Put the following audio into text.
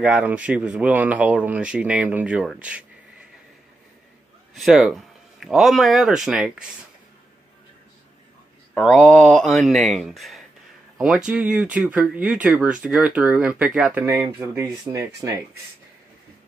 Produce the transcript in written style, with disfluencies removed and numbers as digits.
Got them, she was willing to hold them, and she named them George. So, all my other snakes are all unnamed. I want you YouTubers to go through and pick out the names of these next snakes.